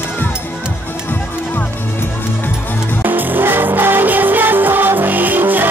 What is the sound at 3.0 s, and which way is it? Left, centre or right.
Music, right.